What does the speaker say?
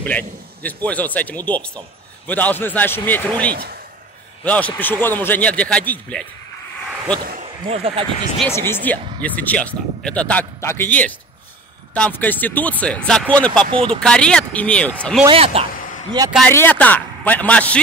Блядь, здесь пользоваться этим удобством. Вы должны, знаешь, уметь рулить. Потому что пешеходам уже негде ходить, блядь. Вот можно ходить и здесь, и везде, если честно. Это так и есть. Там в Конституции законы по поводу карет имеются. Но это не карета! Машина.